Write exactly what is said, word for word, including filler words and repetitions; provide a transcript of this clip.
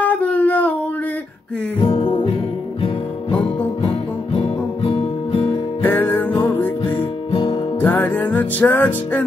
The lonely people. Bum, bum, bum, bum, bum, bum, bum. Eleanor Rigby died in the church. In